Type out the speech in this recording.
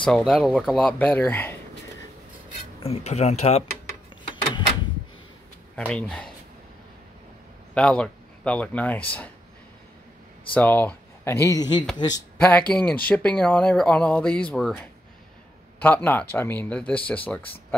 So that'll look a lot better. Let me put it on top. I mean, that'll look nice. So, and his packing and shipping on all these were top notch. I mean, this just looks,